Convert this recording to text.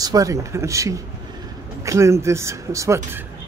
Sweating, and she cleaned this sweat.